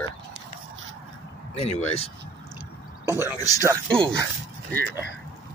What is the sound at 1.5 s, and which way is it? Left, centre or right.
Speech, left.